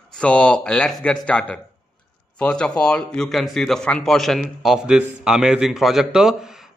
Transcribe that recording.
So let's get started. First of all, you can see the front portion of this amazing projector.